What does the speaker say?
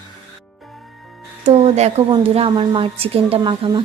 তো দেখো বন্ধুরা, আমার মার চিকেনটা মাখা।